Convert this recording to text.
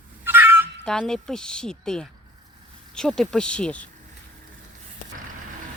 Та не пищи ти. Чого ти пищиш?